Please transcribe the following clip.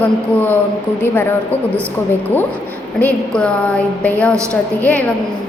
ಒಂದು ಕುದಿ ಬರೋವರೆಗೂ ಕುದಿಸ್ಕೋಬೇಕು. ನೋಡಿ, ಇದು ಬೇಯೋ ಅಷ್ಟೊತ್ತಿಗೆ ಇವಾಗ.